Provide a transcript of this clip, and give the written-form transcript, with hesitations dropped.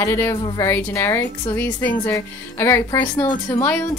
Repetitive or very generic, so these things are very personal to my own.